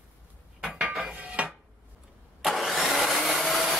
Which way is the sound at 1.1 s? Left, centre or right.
Right.